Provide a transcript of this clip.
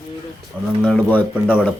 അവിടെ അങ്ങനെ പോയപ്പോണ്ട് അവിടെ.